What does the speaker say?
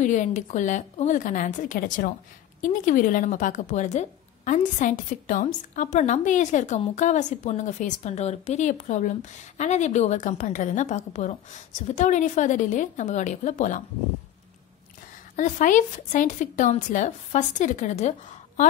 Video எண்டுக்குள்ளே உங்களுக்கான answer கிடைச்சிரும். இன்றைக்கி வீடியோவில் நம்ம பார்க்க போகிறது 5 சயின்டிஃபிக் டேர்ம்ஸ், அப்புறம் நம்ம ஏஜில் இருக்க முக்கால்வாசி பொண்ணுங்க ஃபேஸ் பண்ணுற ஒரு பெரிய ப்ராப்ளம் அண்ட் அதை எப்படி ஓவர் கம் பண்ணுறதுன்னு தான் பார்க்க போகிறோம். So without any further delay நம்ம வீடியோக்குள்ளே போகலாம். அந்த 5 சயின்டிஃபிக் டேர்ம்ஸில் ஃபஸ்ட் இருக்கிறது.